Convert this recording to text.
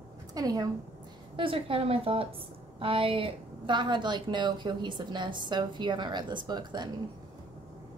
Anywho, those are kind of my thoughts. That had like no cohesiveness, so if you haven't read this book, then